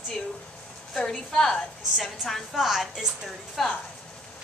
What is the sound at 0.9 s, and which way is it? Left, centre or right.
A woman's voice, centre.